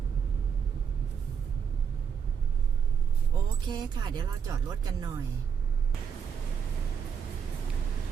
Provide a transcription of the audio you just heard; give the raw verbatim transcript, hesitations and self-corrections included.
โอเคค่ะ เดี๋ยวเราจอดรถกันหน่อย